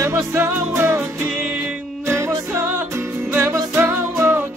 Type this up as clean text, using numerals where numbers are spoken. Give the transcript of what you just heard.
Never stop working, never stop, never stop working.